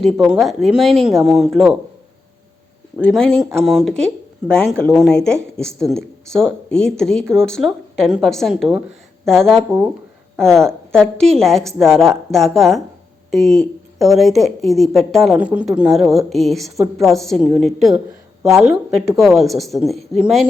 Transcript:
పోగా remaining అమౌంట్కి bank loan అయితే ఇస్తుంది. సో ఈ 3 క్రోర్స్లో 10% దాదాపు 30 ల్యాక్స్ ద్వారా దాకా ఈ ఎవరైతే ఇది పెట్టాలనుకుంటున్నారో ఈ food processing unit వాళ్ళు పెట్టుకోవాల్సి వస్తుంది. రిమైనింగ్.